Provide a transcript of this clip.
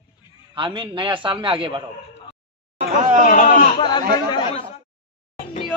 हमें नया साल में आगे बढ़ो।